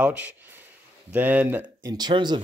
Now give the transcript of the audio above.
Then in terms of